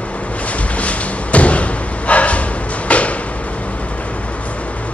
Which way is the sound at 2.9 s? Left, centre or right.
Left.